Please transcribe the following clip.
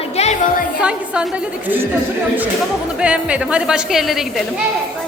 Gel baba gel. Sanki sandalyede küçücük oturuyormuş gibi ama bunu beğenmedim. Hadi başka yerlere gidelim. Evet.